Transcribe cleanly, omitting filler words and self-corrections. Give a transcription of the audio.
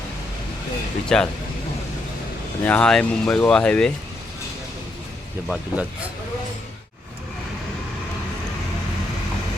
विचार. आणि हा आहे मुंबई गोवा हायवे, बाजूलाच.